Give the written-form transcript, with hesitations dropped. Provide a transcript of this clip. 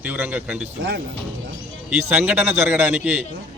తీవ్రంగా ఖండిస్తుంది. ఈ సంఘటన జరగడానికి